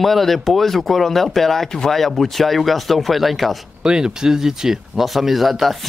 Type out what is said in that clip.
Semana depois, o coronel Perac vai a Butiá e o Gastão foi lá em casa. Plínio, preciso de ti. Nossa amizade tá